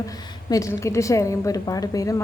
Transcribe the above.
Material kit share ചെയ്യുമ്പോൾ ഒരുപാട് പേര്.